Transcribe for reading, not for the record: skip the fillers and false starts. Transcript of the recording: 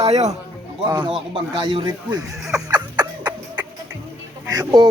Tayo. Ako, ginawa ko bangka yung rep ko eh. Oh.